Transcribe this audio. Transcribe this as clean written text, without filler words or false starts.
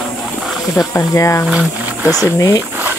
Kita panjang ke sini.